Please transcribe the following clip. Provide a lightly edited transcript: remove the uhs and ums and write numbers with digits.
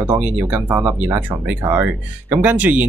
當然要跟翻粒 electron 俾佢。咁跟住然。